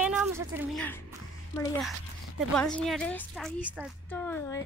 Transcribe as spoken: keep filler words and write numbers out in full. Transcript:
Bueno, vamos a terminar. Vale, ya. Te puedo enseñar esta vista, todo.